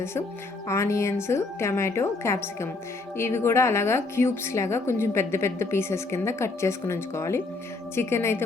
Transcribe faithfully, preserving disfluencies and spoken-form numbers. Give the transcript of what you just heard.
Onions, tomato, capsicum ఇవి కూడా అలాగా క్యూబ్స్ లాగా కొంచెం పెద్ద పెద్ద పీసెస్ కింద కట్ చేసుకుని ఉంచుకోవాలి. చికెన్ అయితే.